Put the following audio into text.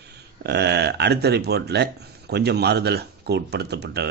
அடுத்த ரிப்போர்ட்டில் கொஞ்சம் மாறுதலுக்கு உட்படுத்தப்பட்ட.